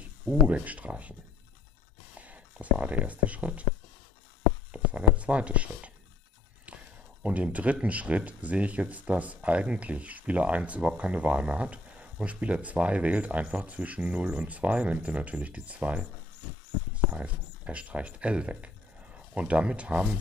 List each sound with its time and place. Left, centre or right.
0.7 s speech: right
2.1 s speech: right
4.7 s speech: right
7.2 s speech: right
17.1 s speech: right